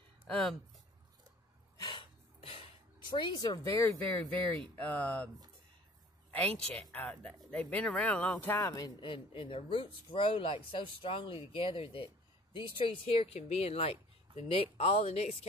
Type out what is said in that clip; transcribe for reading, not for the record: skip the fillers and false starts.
Trees are very, very, very ancient. They've been around a long time, and their roots grow like so strongly together that these trees here can be in like all the next